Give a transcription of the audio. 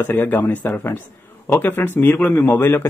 సరిగా గమనిస్తారు friends. Okay friends, మీరు కూడా మీ మొబైల్ యొక్క